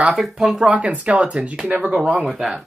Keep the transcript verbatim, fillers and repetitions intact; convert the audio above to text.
Graphic punk rock and skeletons. You can never go wrong with that.